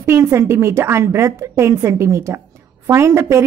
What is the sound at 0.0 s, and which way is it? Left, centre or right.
A woman's voice, right.